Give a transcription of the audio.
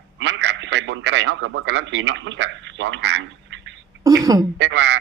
มันก็สิไปบนก็ได้ เฮาก็บ่การันตีเนาะ มันก็สองหาง แต่ว่า